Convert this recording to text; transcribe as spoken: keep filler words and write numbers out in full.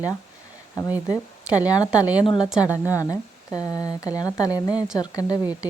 അപ്പോൾ ഇത് കല്യാണ തലേന്നുള്ള ചടങ്ങാണ്. കല്യാണ തലേന്ന് ചെറുക്കന്റെ വീട്ടിൽ.